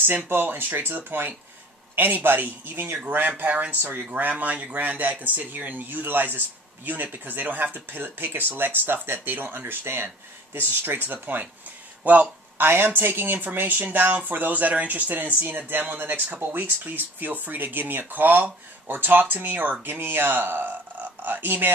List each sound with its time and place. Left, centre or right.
0.0 s speech: right
12.0 s speech: right
12.5 s speech: right